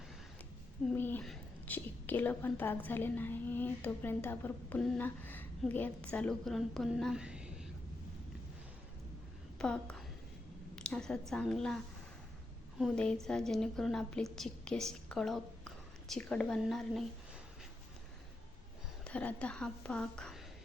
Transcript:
मी check केलं पण पाक झाले नाही. तोपर्यंत आपण पुन्हा गॅस चालू करून पुन्हा पाक असा चांगला होऊ द्यायचा, जेणेकरून आपली चिक्की अशी कडक चिकट बनणार नाही. तर आता हा पाक.